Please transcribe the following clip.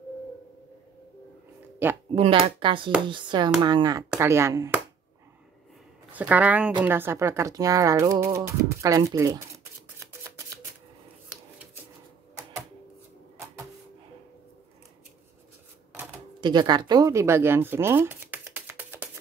Ya, Bunda kasih semangat kalian. Sekarang Bunda shuffle kartunya lalu kalian pilih. Tiga kartu di bagian sini.